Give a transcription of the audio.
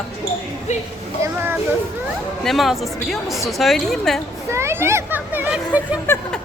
Ne mağazası? Ne mağazası biliyor musun? Söyleyeyim mi? Söyle, ben merak ediyorum.